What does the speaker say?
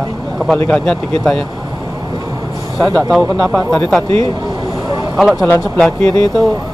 Kebalikannya di kita ya. Saya tidak tahu kenapa dari tadi kalau jalan sebelah kiri itu.